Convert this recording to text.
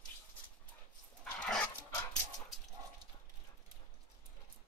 (no speech)